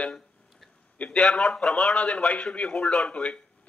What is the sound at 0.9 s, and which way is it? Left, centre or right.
Speech, left.